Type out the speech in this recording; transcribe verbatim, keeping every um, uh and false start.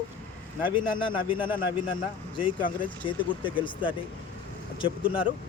నవీన్ అన్న, నవీన్ అన్న, నవీన్ అన్న, జై కాంగ్రెస్, చేతి గుర్తే గెలుస్తుందని చెప్తున్నారు.